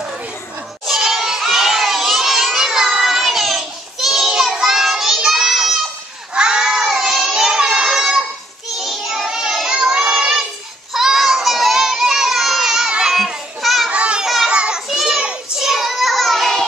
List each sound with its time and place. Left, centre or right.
0.8 s crowd: centre
6.3 s child singing: centre
10.9 s a sound: centre
13.1 s children playing: centre
13.8 s children playing: right
14.2 s a sound: centre
14.5 s children playing: right
15.0 s child singing: centre
15.6 s child singing: centre